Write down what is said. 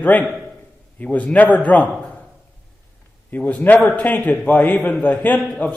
Drink. He was never drunk. He was never tainted by even the hint of